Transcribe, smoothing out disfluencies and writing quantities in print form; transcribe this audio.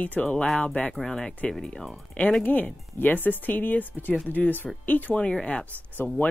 To allow background activity on. And again, yes, it's tedious, but you have to do this for each one of your apps. So one